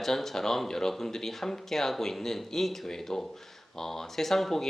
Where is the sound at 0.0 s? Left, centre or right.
Centre.